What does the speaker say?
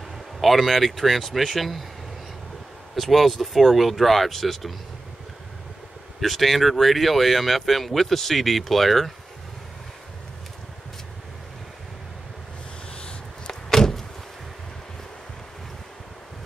Automatic transmission, as well as the four-wheel drive system. Your standard radio, AM, FM with a CD player.